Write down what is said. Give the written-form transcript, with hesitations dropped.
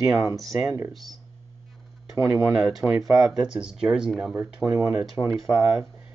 Deion Sanders, 21 out of 25. That's his jersey number, 21 out of 25.